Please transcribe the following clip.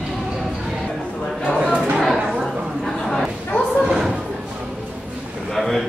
Because I've already.